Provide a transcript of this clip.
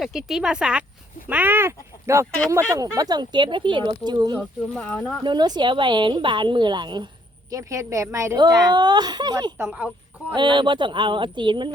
กิตติมาศักดิ์มา ดอกจุ้มบ่ต้องเก็บนะพี่ดอกจุ้ม ดอกจุ้มมาเอาเนาะ โนโนเสียแหวนบานมือหลัง เก็บเห็ดแบบใหม่เด้อ โอ้ จ้าบ่ต้องเอาโคน เออบ่ต้องเอาตีนมัน